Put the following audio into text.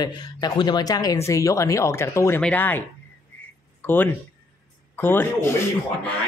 แต่คุณจะมาจ้าง NC ยกอันนี้ออกจากตู้เนี่ยไม่ได้ คุณ ที่อู่ไม่มีขอนไม้